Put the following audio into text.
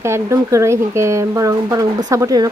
Ekdom kwrwi hinkhe borok bwsa bwtwi no.